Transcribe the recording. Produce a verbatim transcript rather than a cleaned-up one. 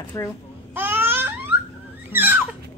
Through.